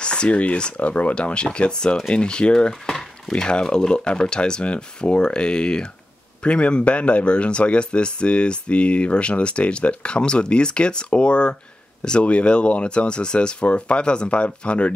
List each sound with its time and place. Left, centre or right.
0.0 s speech: centre